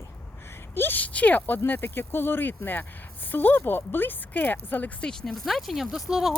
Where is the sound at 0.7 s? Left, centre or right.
Left.